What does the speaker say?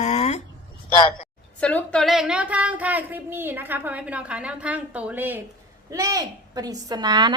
จ้า สรุปตัวเลขแนวทางท้ายคลิปนี้นะคะพ่อแม่พี่น้องคะแนวทางตัวเลข เลขปริศนา